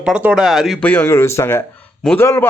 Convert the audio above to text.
படத்தோட அறிவிப்பையும் அவங்க வச்சுட்டாங்க. முதல்.